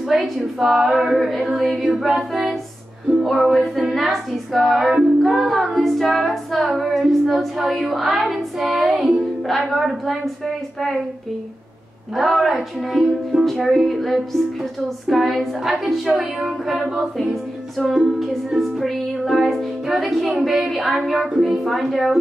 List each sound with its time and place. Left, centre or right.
0.1 s music: centre
12.2 s music: centre